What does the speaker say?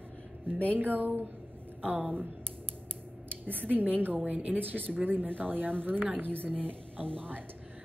Mango, this is the mango one, and it's just really mentholy. I'm really not using it a lot.